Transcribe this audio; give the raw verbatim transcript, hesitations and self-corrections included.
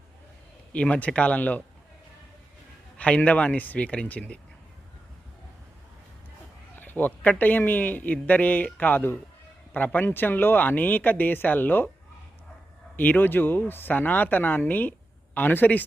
ఈ మధ్యకాలంలో హైందవాన్ని స్వీకరించింది. ఒక్కటేమి ఇద్దరే కాదు, ప్రపంచంలో అనేక దేశాల్లో ఈరోజు సనాతనాన్ని అనుసరిస్తూ.